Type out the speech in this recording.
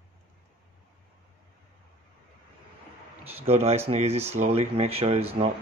Just go nice and easy, slowly. Make sure it's not